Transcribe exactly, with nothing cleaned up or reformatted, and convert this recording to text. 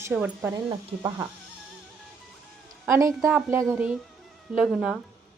शेवटपर्यंत नक्की पहा. अनेकदा आपल्या घरी लग्न.